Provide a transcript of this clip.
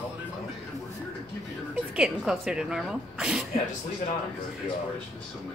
It's getting closer to normal. Yeah, just leave it on for a few hours.